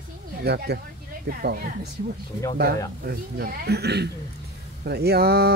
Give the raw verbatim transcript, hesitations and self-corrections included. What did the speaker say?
Dạ kìa, tiếp tục. Ba. Ừ, nhỏ. Này.